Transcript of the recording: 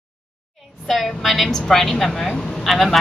So my name's Bryony Memo. I'm a